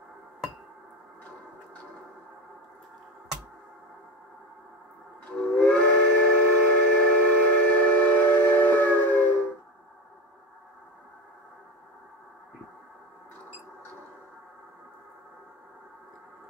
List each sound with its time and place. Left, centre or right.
5.2 s steam whistle: centre